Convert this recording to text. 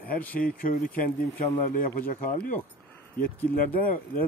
Her şeyi köylü kendi imkanlarıyla yapacak hali yok. Yetkililerden